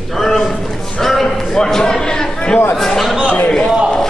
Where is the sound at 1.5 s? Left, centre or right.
Centre.